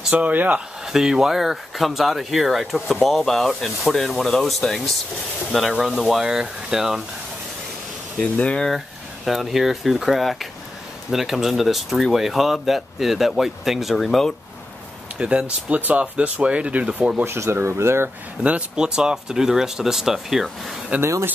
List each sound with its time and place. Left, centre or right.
0.1 s speech: right
0.8 s speech: centre
8.2 s speech: centre
8.6 s speech: centre
15.1 s speech: centre
15.7 s speech: right
17.2 s speech: right
18.4 s speech: right
18.9 s speech: centre
21.0 s speech: right